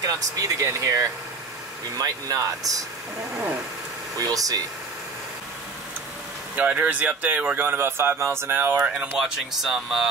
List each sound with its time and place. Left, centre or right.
0.0 s speech: right
4.3 s speech: right
6.5 s speech: centre
9.2 s speech: centre